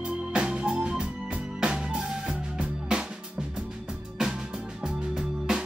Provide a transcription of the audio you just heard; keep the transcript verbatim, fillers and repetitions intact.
(no speech)